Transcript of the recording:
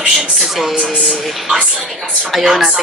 Kasi ayaw natin.